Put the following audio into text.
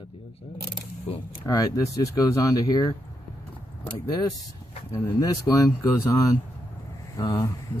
Got the other side. Boom. All right, this just goes on to here like this, and then this one goes on the